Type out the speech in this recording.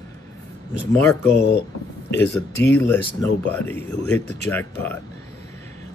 Ms. Markle is a D-list nobody who hit the jackpot.